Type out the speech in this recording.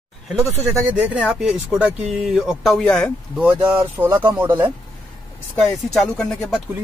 Hello दोस्तों, जैसा कि देख रहे हैं आप, ये स्कोडा की ऑक्टाविया है, 2016 का मॉडल है। इसका एसी चालू करने के बाद कूलिंग।